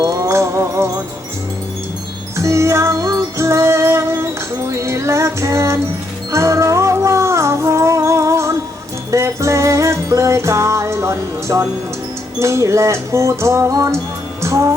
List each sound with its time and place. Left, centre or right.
0.0 s wind chime: right
2.3 s music: right
14.4 s music: right